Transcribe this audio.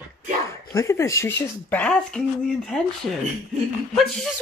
Look at this. She's just basking in the attention. But she's just